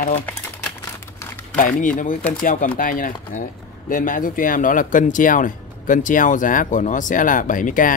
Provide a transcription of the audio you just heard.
thôi. 70.000 cho một cái cân treo cầm tay như này. Đấy. Lên mã giúp cho em đó là cân treo này. Cân treo giá của nó sẽ là 70k.